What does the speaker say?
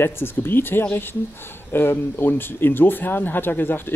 Besetztes Gebiet herrichten. Und insofern hat er gesagt,